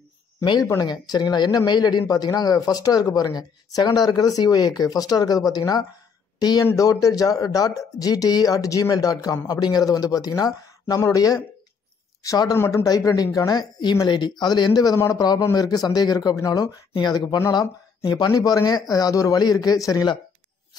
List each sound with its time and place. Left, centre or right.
0.7 s speech: left
13.5 s speech: left
16.9 s speech: left
18.3 s speech: left